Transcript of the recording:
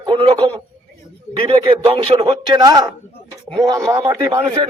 কোন রকম বিবেকের দংশন হচ্ছে না? মা মাটি মানুষের।